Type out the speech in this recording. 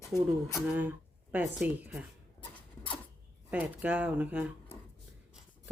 คู่ดูนะ84ค่ะ89นะคะ